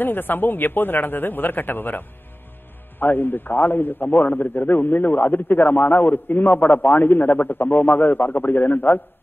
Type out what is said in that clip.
இந்த சம்பவம் எப்போது நடந்தது? முதற்கட்ட விவரம். இன்று காலை இந்த சம்பவம் நடந்திருக்கிறது. உண்மையில் ஒரு அதிர்ச்சிகரமான ஒரு சினிமா பட பாணியில் நடைபெற்ற சம்பவமாக பார்க்கப்படுகிறது. ஏனென்றால்